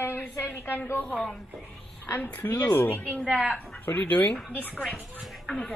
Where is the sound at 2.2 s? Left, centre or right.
Left.